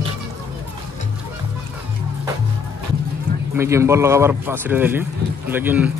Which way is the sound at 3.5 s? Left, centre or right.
Centre.